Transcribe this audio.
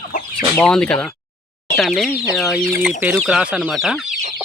So బాగుంది కదా అండి. ఇది పెరు క్రాస్ అనమాట.